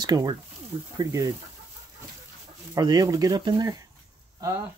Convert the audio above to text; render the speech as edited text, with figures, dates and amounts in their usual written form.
It's going to work pretty good. Are they able to get up in there?